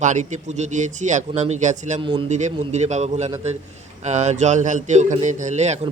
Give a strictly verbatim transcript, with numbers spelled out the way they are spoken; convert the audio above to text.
বাড়িতে পুজো দিয়েছি। এখন আমি গেছিলাম মন্দিরে, মন্দিরে বাবা ভোলানাথের জল ঢালতে, ওখানে ঢেলে এখন।